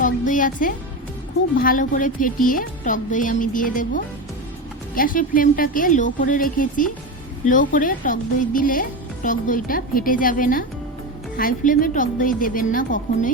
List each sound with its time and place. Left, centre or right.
0.0 s music: left
1.5 s speech: left